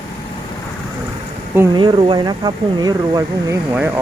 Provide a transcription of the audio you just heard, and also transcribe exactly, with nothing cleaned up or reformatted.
พรุ่งนี้รวยนะครับพรุ่งนี้รวยพรุ่งนี้หวยออก